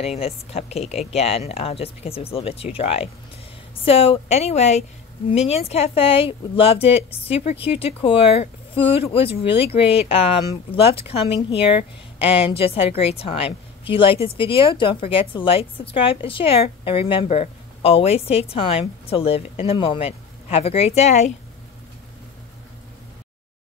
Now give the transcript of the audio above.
This cupcake again, just because it was a little bit too dry. So anyway, Minions Cafe, loved it. Super cute decor. Food was really great. Loved coming here and just had a great time. If you like this video, don't forget to like, subscribe, and share. And remember, always take time to live in the moment. Have a great day.